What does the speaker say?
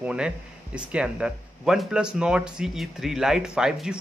Phone है। इसके अंदर OnePlus Nord CE3 Lite 5G।